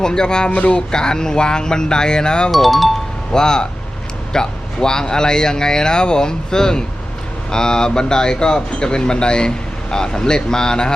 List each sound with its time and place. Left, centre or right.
0.0 s speech: centre
0.5 s speech: left
0.8 s speech: centre
2.5 s speech: centre
3.3 s a man's voice: centre